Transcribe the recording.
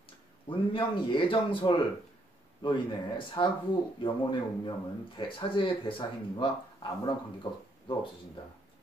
운명 예정설로 인해 사후 영혼의 운명은 사제의 대사 행위와 아무런 관계가 없어진다.